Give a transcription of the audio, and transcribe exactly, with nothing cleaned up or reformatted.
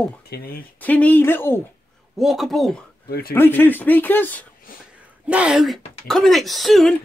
Tinny. Tinny little walkable Bluetooth, Bluetooth speakers. Now, coming out soon.